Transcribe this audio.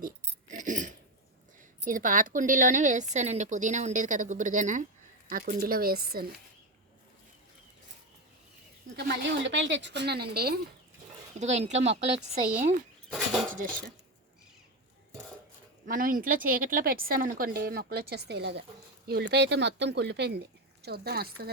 ఇది పాత కుండీలోనే వేస్తానండి. పుదీనా ఉండేది కదా గుబురుగాన, ఆ కుండీలో వేస్తాను. ఇంకా మళ్ళీ ఉల్లిపాయలు తెచ్చుకున్నానండి. ఇదిగో ఇంట్లో మొక్కలు వచ్చేసాయి. చూపించు జస్ట్. మనం ఇంట్లో చీకట్లో పెట్టామనుకోండి మొక్కలు వచ్చేస్తాయి ఇలాగా. ఈ ఉల్లిపాయ అయితే మొత్తం కుళ్ళిపోయింది. చూద్దాం వస్తుందా.